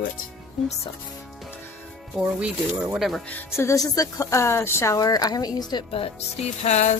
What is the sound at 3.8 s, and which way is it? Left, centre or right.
Speech, left.